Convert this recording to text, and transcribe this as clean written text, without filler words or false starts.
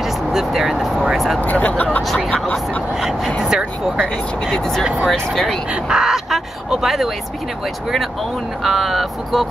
Just live there in the forest. I'll put up a little tree house in the dessert forest. It should be the dessert forest fairy. Oh, by the way, speaking of which, we're gonna own Fukuoka.